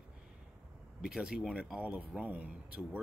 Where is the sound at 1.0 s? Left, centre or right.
Centre.